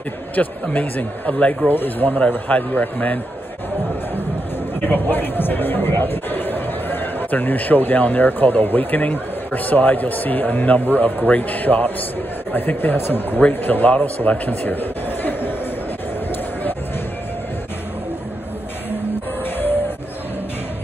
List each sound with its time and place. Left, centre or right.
0.4 s a man's voice: left
4.8 s a man's voice: left